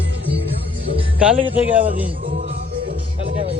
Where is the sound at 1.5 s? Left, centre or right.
Centre.